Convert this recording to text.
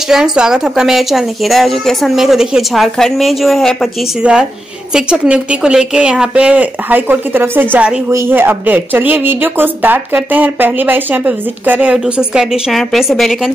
Student, स्वागत है आपका मेरे चैनल निकिता एजुकेशन में। तो देखिए, झारखंड में जो है 25,000 शिक्षक नियुक्ति को लेके यहाँ पे हाई कोर्ट की तरफ से जारी हुई है अपडेट। चलिए वीडियो को स्टार्ट करते हैं। पहली बार इस चैनल पे विजिट कर रहे हो तो subscribe this channel, press bell icon।